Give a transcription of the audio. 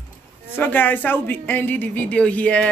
So guys, I will be ending the video here.